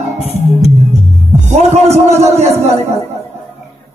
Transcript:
कौन कौन सुनना चाहते हैं इस गाने को?